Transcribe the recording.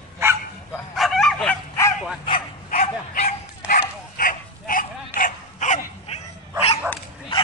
过来，过来。